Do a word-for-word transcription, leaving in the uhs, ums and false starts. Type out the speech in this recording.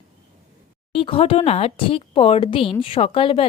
এই ঘটনার ঠিক পরদিন সকালবেলা।